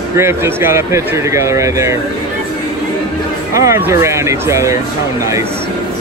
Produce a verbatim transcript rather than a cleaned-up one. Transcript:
Griff just got a picture together right there. Arms around each other. How nice.